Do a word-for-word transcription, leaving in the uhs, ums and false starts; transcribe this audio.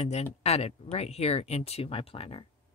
And then add it right here into my planner.